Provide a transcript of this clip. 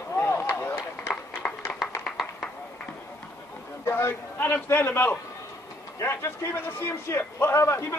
Let him stay in the middle. Yeah, just keep it the same shape. Keep it.